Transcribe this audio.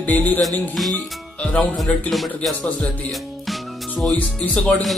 Daily running ही around 100 kilometre के आसपास रहती है। सो इस अकॉर्डिंग।